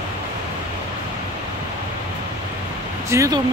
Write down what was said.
जी तो।